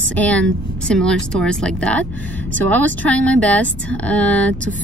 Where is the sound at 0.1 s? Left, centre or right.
Centre.